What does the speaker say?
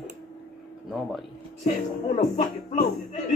Nobody. Chest on the fucking floor.